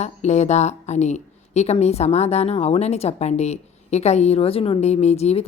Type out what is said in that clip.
లేదా అని. ఇక మీ సమాధానం అవునని చెప్పండి. ఇక ఈ రోజు నుండి మీ జీవితం.